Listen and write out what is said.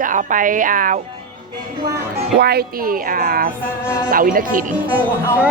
จะเอาไป ไหว้ตี้เสาอินทขิล